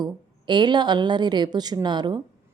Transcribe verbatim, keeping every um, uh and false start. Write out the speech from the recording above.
ఏల అల్లరి రేపుచున్నారు?